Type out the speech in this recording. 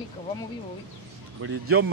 Oba mubi bubi. Bulijjo.